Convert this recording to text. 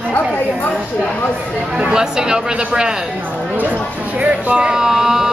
The blessing over the bread.